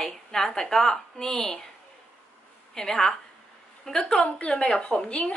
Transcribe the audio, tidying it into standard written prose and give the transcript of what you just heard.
นะแต่ก็นี่ เห็นไหมคะ มันก็กลมกลืนไปกับผมยิ่ง